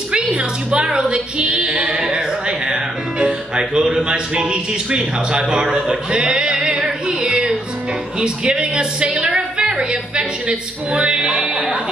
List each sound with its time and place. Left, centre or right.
0.1 s speech: right
5.7 s a sound: right
8.2 s speech: right